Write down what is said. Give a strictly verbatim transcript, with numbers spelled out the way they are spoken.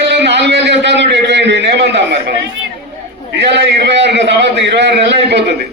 నాలుగు వేలు చేస్తాను ఎటువంటి ఏమందాం మరి మనం? ఇవాళ ఇరవై ఆరు సంవత్సరం ఇరవై ఆరు నెలలు అయిపోతుంది.